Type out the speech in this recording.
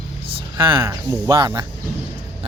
5 หมู่บ้านนะ